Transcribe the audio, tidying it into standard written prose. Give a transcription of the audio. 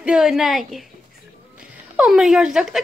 So nice. Oh my gosh, look.